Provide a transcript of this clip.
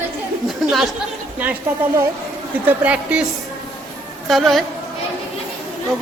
नाश्ता चालू आहे तिथं, प्रॅक्टिस चालू आहे.